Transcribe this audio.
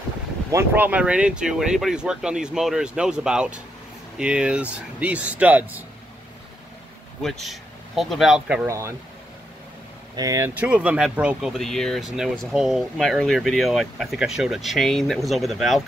One problem I ran into, and anybody who's worked on these motors knows about, is these studs, which hold the valve cover on. And two of them had broke over the years, and there was a whole, my earlier video, I think I showed a chain that was over the valve.